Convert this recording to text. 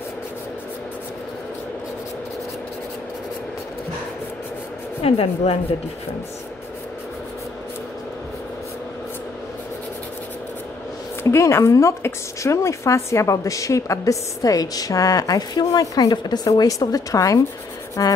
And then blend the difference. Again, I'm not extremely fussy about the shape at this stage. I feel like kind of it is a waste of the time.